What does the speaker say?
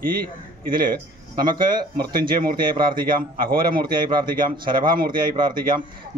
ഈ ഇതിൽ നമുക്ക് മൃത്യുഞ്ജയമൂർത്തിയായി പ്രാർത്ഥിക്കാം, അഘോരമൂർത്തിയായി പ്രാർത്ഥിക്കാം, ശരഭാമൂർത്തിയായി പ്രാർത്ഥിക്കാം.